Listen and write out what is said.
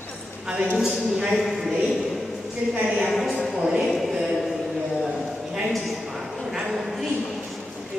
A venit și Mihai Culei, cel care i-a fost coleg lui Mihai Cismaru, în anul întâi.